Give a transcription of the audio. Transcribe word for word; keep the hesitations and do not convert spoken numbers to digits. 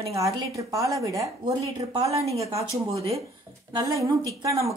நீங்கள் அரை லிட்டர் பாலை விட ஒரு லிட்டர் பாலாக நீங்கள் காய்ச்சும் போது நல்லா இன்னும் திக்காக நமக்கு.